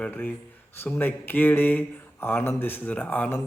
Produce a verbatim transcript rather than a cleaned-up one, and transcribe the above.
ಬೇಡ್ರಿ. ಸುಮ್ಮನೆ ಕೇಳಿ ಆನಂದಿಸಿದ್ರೆ ಆನಂದ.